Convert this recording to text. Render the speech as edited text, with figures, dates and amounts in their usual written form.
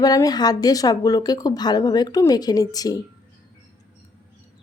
এবার আমি হাত দিয়ে সবগুলোকে খুব ভালোভাবে একটু মেখে নিচ্ছি।